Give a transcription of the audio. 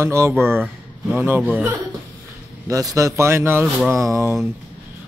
Over. Round over. That's the final round.